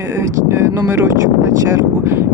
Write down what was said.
номерочок на чергу.